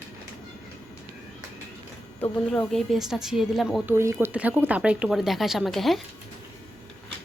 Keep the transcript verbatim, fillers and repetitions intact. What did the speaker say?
তো বন্ধুরা, ওকে এই পেজটা ছিঁড়ে দিলাম, ও তৈরি করতে থাকুক, তারপরে একটু পরে দেখাস আমাকে। হ্যাঁ।